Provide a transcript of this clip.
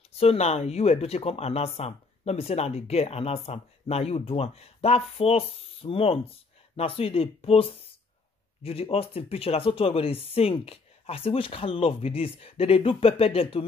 So now Yul Edochie come announce am. Not be say na the girl announce am. Now you do am. That first month, now so they post Judy Austin picture. That's so go they sing. I say, which kind of love be this? That they do pepper them to.